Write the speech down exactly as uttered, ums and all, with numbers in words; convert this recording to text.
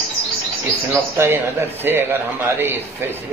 इस नुक्ता नज़र से अगर हमारे इस फैसले।